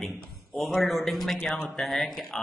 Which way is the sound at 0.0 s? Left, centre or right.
Centre.